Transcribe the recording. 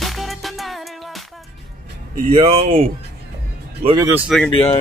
Yo, look at this thing behind.